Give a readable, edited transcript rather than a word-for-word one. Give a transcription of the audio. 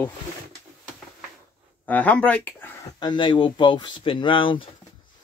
Handbrake, and they will both spin round.